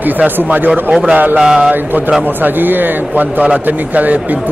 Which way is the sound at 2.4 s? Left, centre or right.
Right.